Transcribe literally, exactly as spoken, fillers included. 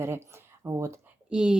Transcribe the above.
От. І